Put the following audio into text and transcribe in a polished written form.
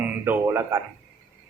โดแล้วกัน